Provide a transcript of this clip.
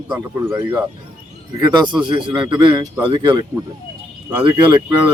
దాంట్లో కొన్ని ఇక క్రికెట్ అసోసియేషన్ అంటేనే రాజకీయాలు ఎక్కువ ఉంటాయి. రాజకీయాలు ఎక్కువ.